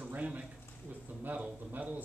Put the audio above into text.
Ceramic with the metal. The metal